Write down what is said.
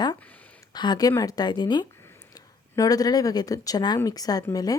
ಹಾಗೆ ಮಾಡ್ತಾಯಿದ್ದೀನಿ. ನೋಡಿದ್ರಲ್ಲ, ಇವಾಗ ಇದು ಚೆನ್ನಾಗಿ ಮಿಕ್ಸ್ ಆದಮೇಲೆ.